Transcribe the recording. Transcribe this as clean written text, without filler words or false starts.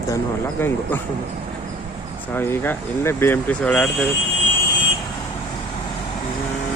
ಧನು ಅಲ್ಲ, ಗಂಗು. ಸೊ ಈಗ ಇಲ್ಲೇ BMTC ಓಡಾಡ್ತಿರುತ್ತೆ.